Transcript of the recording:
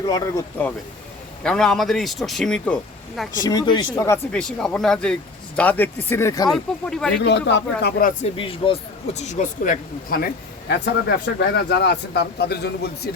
Order করতে হবে, কেননা আমাদের স্টক সীমিত, সীমিত স্টক আছে, বেশি কাপড় না। যে যা দেখতেছেন এখানে অল্প পরিমাণে কিছু এগুলো হয়তো আপনার কাপড় আছে 20 গজ 25 গজ করে এক থানে। এছাড়া ব্যবসায়িক ভাইরা যারা আছেন তাদের জন্য বলছি।